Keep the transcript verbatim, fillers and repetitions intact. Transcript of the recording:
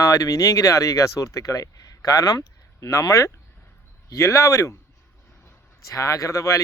ഇനിയെങ്കിലും അറിയുക സുഹൃത്തുക്കളെ. കാരണം നമ്മൾ എല്ലാവരും ജാഗ്രത പാലി.